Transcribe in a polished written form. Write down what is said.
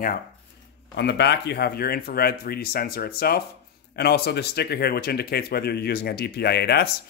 Out. On the back, you have your infrared 3D sensor itself, and also this sticker here, which indicates whether you're using a DPI-8S